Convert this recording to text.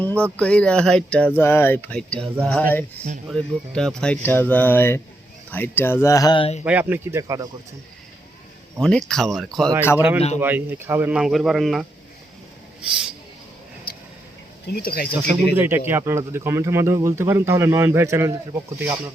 কইরা হাইটা যায়, ফাইটা যায়, ওরে বুকটা ফাইটা যায়, ফাইটা যায়। ভাই, আপনি কি দিয়ে খাওয়া দাওয়া করছেন? অনেক খাবার, খাবারের ভাই, খাবেন তো ভাই, এই খাবেন নাম করে পারেন না। তুমি তো খাইছো। দর্শক বন্ধুরা, এটা কি আপনারা যদি কমেন্টের মাধ্যমে বলতে পারেন তাহলে নয়ন ভাইয়ের চ্যানেলের পক্ষ থেকে আপনার।